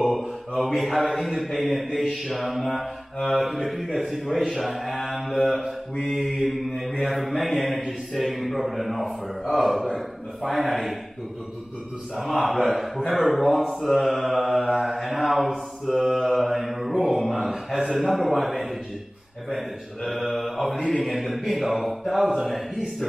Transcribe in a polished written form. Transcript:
We have independent attention to the critical situation, and we have many energy saving property on offer. Oh, right. Finally, to sum up, whoever wants an house in Rome has a number one advantage of living in the middle of thousand history.